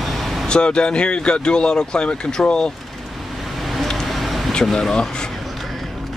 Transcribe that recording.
So down here you've got dual auto climate control. Turn that off.